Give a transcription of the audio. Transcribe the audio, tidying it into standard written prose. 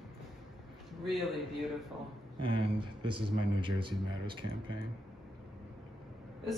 Really beautiful. And this is my New Jersey Matters campaign. This